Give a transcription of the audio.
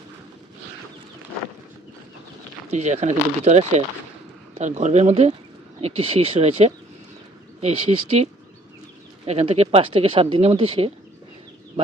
এই যে এখানে কিন্তু ভিতরে সে তার গর্ভের মধ্যে একটি শীষ রয়েছে। এই শীষটি এখান থেকে 5 থেকে 7 দিনের মধ্যে সে।